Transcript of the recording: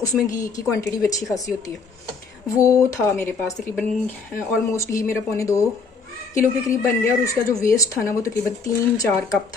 उसमें घी की क्वांटिटी भी अच्छी खासी होती है। वो था मेरे पास तकरीबन ऑलमोस्ट घी मेरा 1.75 किलो के करीब बन गया और उसका जो वेस्ट था ना वो तकरीबन 3-4 कप था।